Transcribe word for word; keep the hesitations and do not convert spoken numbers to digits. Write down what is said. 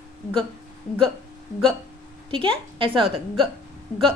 ग ग ग, ठीक है, ऐसा होता है ग ग।